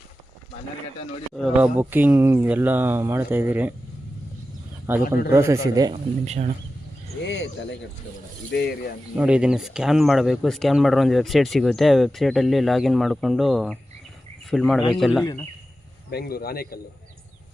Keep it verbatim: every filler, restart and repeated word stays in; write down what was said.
ಇವಾಗ ಬುಕ್ಕಿಂಗ್ ಎಲ್ಲ ಮಾಡ್ತಾಯಿದ್ದೀರಿ. ಅದಕ್ಕೊಂದು ಪ್ರೋಸೆಸ್ ಇದೆ. ಒಂದು ನಿಮಿಷ ಅಣ್ಣ. ಏ, ತಲೆ ಕೆಡ್ಸ್ಕೊಬೇಡ, ಇದೇ ಏರಿಯಾ. ನೋಡಿ, ಇದನ್ನು ಸ್ಕ್ಯಾನ್ ಮಾಡಬೇಕು. ಸ್ಕ್ಯಾನ್ ಮಾಡಿರೋ ಒಂದು ವೆಬ್ಸೈಟ್ ಸಿಗುತ್ತೆ. ವೆಬ್ಸೈಟಲ್ಲಿ ಲಾಗಿನ್ ಮಾಡಿಕೊಂಡು ಫಿಲ್ ಮಾಡಬೇಕೆಲ್ಲ. ಬೆಂಗಳೂರು ಆನೇಕಲ್ಲು.